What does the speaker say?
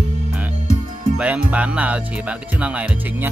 Đấy. Và em bán là chỉ bán cái chức năng này là chính nhá.